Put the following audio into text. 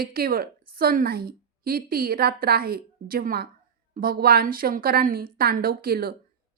केवळ सण नाही, ही ती रात्र आहे जेव्हा भगवान शंकरांनी तांडव केलं.